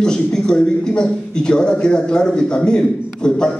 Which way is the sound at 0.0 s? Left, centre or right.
Centre.